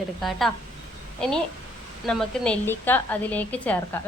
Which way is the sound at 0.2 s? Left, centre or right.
Centre.